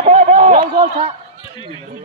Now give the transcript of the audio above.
Goal, goal sa.